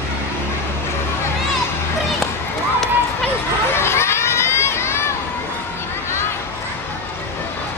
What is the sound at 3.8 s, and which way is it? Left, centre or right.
Crowd, left.